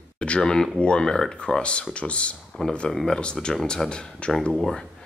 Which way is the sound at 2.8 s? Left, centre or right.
Centre.